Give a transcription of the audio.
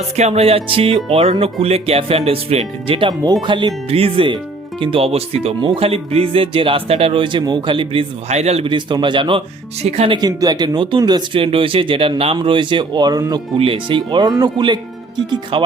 আজকে আমরা যাচ্ছি অরণ্যকুলে cafe and restaurant, যেটা মৌখালী ব্রিজে কিন্তু অবস্থিত। মৌখালী ব্রিজের যে রাস্তাটা রয়েছে, মৌখালী bridge viral bridge তোমরা জানো, সেখানে কিন্তু একটা নতুন রেস্টুরেন্ট রয়েছে যেটার নাম রয়েছে অরণ্যকুলে। সেই অরণ্যকুলে কি কি খাবার